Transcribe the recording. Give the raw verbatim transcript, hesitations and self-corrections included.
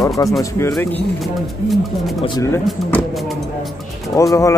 Orqasini ochib ko'rdik. Ochildi. Oldi holat.